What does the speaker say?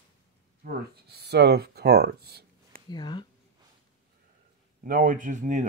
First set of cards. Yeah. Now we just need